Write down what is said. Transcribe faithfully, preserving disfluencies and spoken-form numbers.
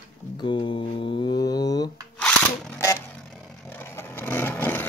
Go.